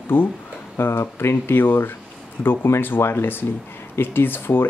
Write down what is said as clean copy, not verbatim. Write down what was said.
To print your documents wirelessly. It is for